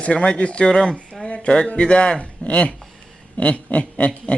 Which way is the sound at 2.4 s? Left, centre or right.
Left.